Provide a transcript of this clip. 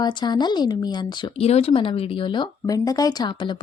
Channel. నేను మీ అన్షు. ఈరోజు మన వీడియోలో బెండకాయ చేపల